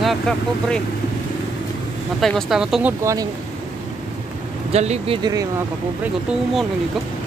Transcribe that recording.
Mga kapobre. Matay basta matungod ko aning Jollibee diri mga kapobre, gutumon man ko.